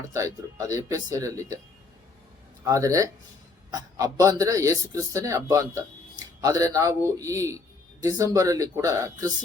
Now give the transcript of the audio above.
ಮಾಡ್ತಾ ಇದ್ರು. ಅದು ಎಫೆಸರಲ್ಲಿದೆ. ಆದರೆ ಹಬ್ಬ ಅಂದ್ರೆ ಯೇಸು ಕ್ರಿಸ್ತನೇ ಹಬ್ಬ ಅಂತ. ಆದರೆ ನಾವು ಈ ಡಿಸೆಂಬರ್ ಅಲ್ಲಿ ಕೂಡ.